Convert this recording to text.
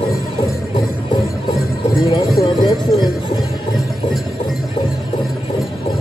Give it up for our veterans.